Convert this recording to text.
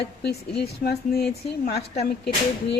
এক পিস ইলিশ মাছ নিয়েছি। মাছটা আমি কেটে ধুয়ে।